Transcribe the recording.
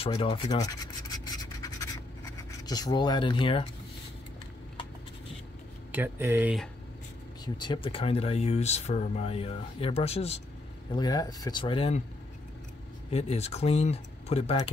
Right off. You're gonna just roll that in here. Get a Q-tip, the kind that I use for my airbrushes. And look at that, it fits right in. It is clean. Put it back.